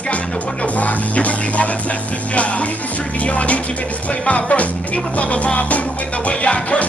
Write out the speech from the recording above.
Guy, and I wonder why you really wanna test this guy. Well, you can stream me on YouTube and display my verse, and you would love my voodoo in the way I curse.